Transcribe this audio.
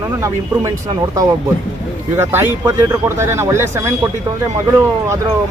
ನಾವು ಇಂಪ್ರೂವ್ಮೆಂಟ್ಸ್ನ ನೋಡ್ತಾ ಹೋಗ್ಬೋದು. ಈಗ ತಾಯಿ 20 ಲೀಟ್ರ್ ಕೊಡ್ತಾರೆ, ನಾವು ಒಳ್ಳೆ ಸೆಮೆನ್ ಕೊಟ್ಟಿತ್ತು ಅಂದರೆ ಮಗಳು ಅದ್ರ.